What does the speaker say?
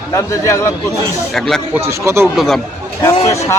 দাম চাইছি 1,25,000। 1,25,000। কত উঠলো দাম? 107।